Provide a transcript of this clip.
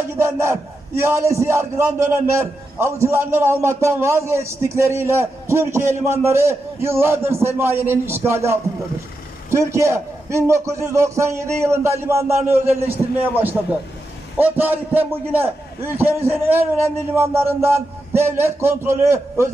Gidenler, ihalesi yargıdan dönenler, alıcılarından almaktan vazgeçtikleriyle Türkiye limanları yıllardır sermayenin işgali altındadır. Türkiye 1997 yılında limanlarını özelleştirmeye başladı. O tarihten bugüne ülkemizin en önemli limanlarından devlet kontrolü